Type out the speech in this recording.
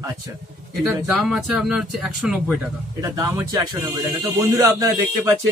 আচ্ছা, এটার দাম আছে আপনার হচ্ছে 190 টাকা। এটার দাম হচ্ছে 190 টাকা। তো বন্ধুরা আপনারা দেখতে পাচ্ছেন।